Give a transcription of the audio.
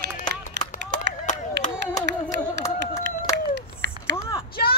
Stop.